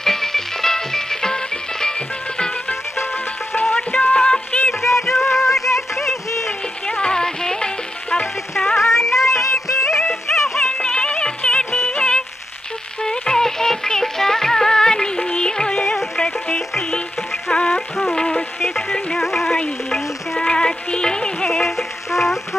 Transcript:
होठों की जरूरत ही क्या है अफसाना दिल कहने के लिए, चुप रह के कहानी उल्फत की आँखों से सुनाई जाती है, आँखों।